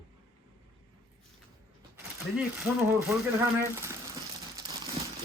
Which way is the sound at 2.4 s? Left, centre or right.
Centre.